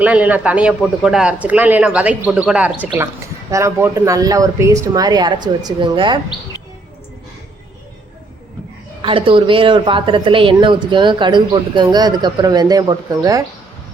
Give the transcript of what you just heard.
இல்லைன்னா தனியாக போட்டு கூட அரைச்சிக்கலாம், இல்லைன்னா வதக்கி போட்டு கூட அரைச்சிக்கலாம். அதெல்லாம் போட்டு நல்லா ஒரு பேஸ்ட் மாதிரி அரைச்சி வச்சுக்கோங்க. அடுத்து ஒரு வேறு ஒரு பாத்திரத்தில் எண்ணெய் ஊற்றிக்கோங்க, கடுகு போட்டுக்கோங்க, அதுக்கப்புறம் வெந்தயம் போட்டுக்கோங்க.